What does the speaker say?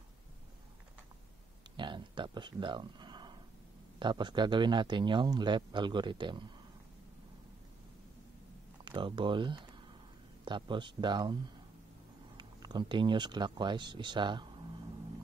Yan, tapos down. Tapos gagawin natin yung left algorithm. Double, tapos down, continuous clockwise, isa.